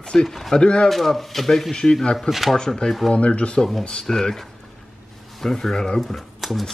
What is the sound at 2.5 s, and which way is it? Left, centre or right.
Speech, left.